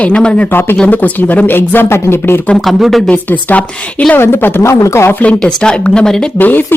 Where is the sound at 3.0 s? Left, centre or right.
Left.